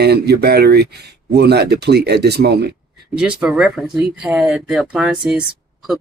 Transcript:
And your battery will not deplete at this moment. Just for reference, we've had the appliances hooked.